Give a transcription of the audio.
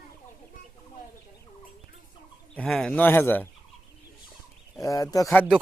হ্যাঁ, 9,000। তো খাদ্য।